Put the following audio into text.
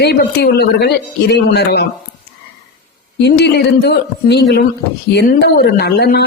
இறைபக்தி உள்ளவர்கள் இதை உணரலாம். இன்றிலிருந்து நீங்களும் எந்த ஒரு நல்ல நாள்.